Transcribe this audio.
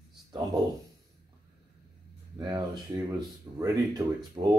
Stumble. Now she was ready to explore.